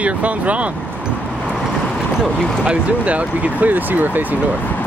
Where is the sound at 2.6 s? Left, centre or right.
Right.